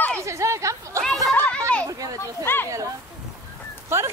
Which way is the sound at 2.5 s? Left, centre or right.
Left.